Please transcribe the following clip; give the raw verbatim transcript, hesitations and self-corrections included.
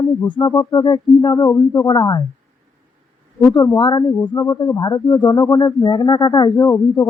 ঘোষণাপত্রকে কি নামে অভিহিত করা হয়? উত্তর, মহারানী ঘোষণাপত্রকে ভারতীয় জনগণের ম্যাগনা কার্টা হিসেবে অভিহিত।